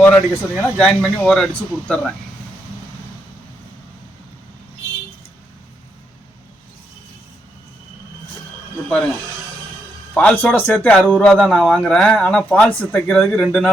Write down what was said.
ஓரம் அடிக்க சொன்னீங்கன்னா ஜாயின் பண்ணி ஓரம் அடித்து கொடுத்துட்றேன். இது பாருங்க, ஃபால்ஸோட சேர்த்து 60 ரூபா தான் நான் வாங்குறேன். ஆனால் ஃபால்ஸ் தைக்கிறதுக்கு 2 நாள்.